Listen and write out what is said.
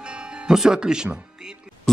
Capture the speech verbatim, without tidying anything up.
Ну все отлично.